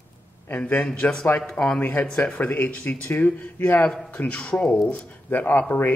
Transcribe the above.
And then just like on the headset for the HD2, you have controls that operate.